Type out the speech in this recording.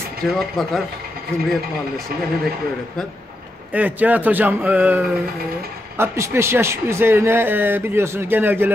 Cevat Bakar, Cumhuriyet Mahallesi'nden emekli öğretmen. Evet Cevat Hocam, 65 yaş üzerine biliyorsunuz genelgeler.